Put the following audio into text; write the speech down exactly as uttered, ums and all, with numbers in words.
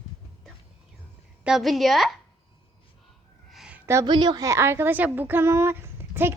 W W H. Arkadaşlar, bu kanala tek